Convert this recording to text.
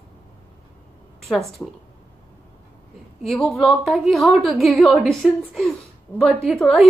Trust me. ये वो vlog था कि how to give your auditions, but ये थोड़ा।